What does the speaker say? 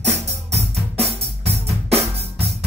(no speech)